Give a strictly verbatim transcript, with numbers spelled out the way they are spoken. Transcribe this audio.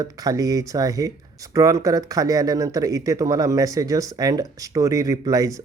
खाली यायचं आहे. स्क्रॉल करत खाली आल्यानंतर इथे तुम्हाला messages and story replies.